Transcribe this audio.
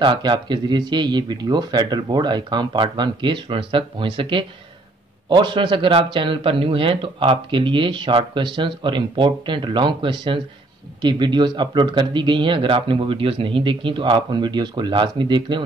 ताकि आपके ज़रिए से ये video federal board Icom part 1 के स्टूडेंट्स तक पहुंच सके। और स्टूडेंट्स, अगर आप चैनल पर न्यू हैं तो आपके लिए शॉर्ट क्वेश्चंस और important long questions की वीडियोस अपलोड कर दी गई हैं। अगर आपने वो वीडियोस नहीं देखी तो आप उन वीडियोस को लाजमी देख लें।